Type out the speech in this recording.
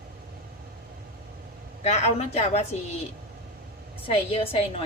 กะเอาเนาะจ้าว่าสิใส่เยอะใส่น้อย